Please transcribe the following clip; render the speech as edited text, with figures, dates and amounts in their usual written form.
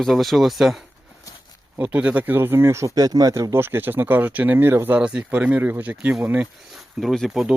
Залишилося, отут я так і зрозумів, що 5 метрів дошки, я, чесно кажучи, не міряв. Зараз їх перемірюю, хоч які вони, друзі, по